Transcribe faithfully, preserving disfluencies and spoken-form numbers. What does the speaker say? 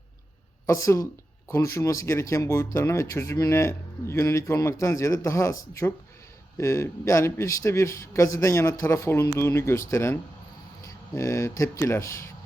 Asıl konuşulması gereken boyutlarına ve çözümüne yönelik olmaktan ziyade daha çok e, yani işte bir Gazze'den yana taraf olunduğunu gösteren e, tepkiler.